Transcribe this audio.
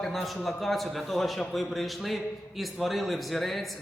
Нашу локацію для того, щоб ви прийшли і створили взірець.